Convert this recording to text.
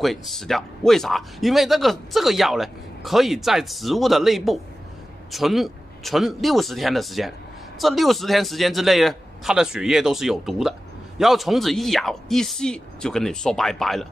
会死掉。为啥？因为这个药呢，可以在植物的内部存60天的时间，这60天时间之内呢，它的血液都是有毒的，然后虫子一咬一吸就跟你说拜拜了。